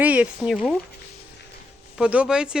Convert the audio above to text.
Риє в снігу. Подобається.